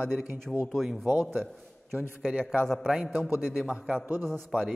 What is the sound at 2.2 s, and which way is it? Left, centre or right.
Speech, right.